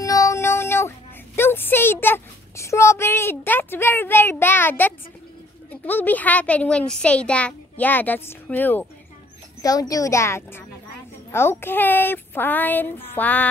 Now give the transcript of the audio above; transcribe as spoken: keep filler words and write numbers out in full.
No, no, no. Don't say that, strawberry. That's very, very bad. That's it will be happen when you say that. Yeah, that's true. Don't do that. Okay, fine, fine.